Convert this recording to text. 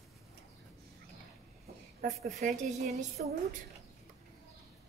Was gefällt dir hier nicht so gut?